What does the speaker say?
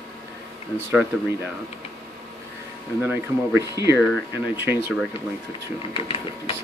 And start the readout. And then I come over here and I change the record length to 256.